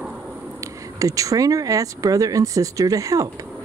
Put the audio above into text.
The trainer asked brother and sister to help.